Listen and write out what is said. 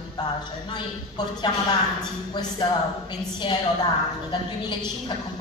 Pace. Noi portiamo avanti questo pensiero da anni, dal 2005.